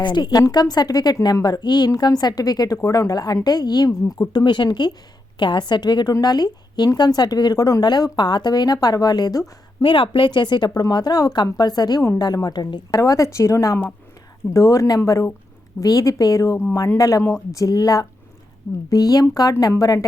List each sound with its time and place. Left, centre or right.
0.0 s a woman's voice: left
4.3 s a woman's voice: left
9.8 s a woman's voice: left
12.9 s speech: left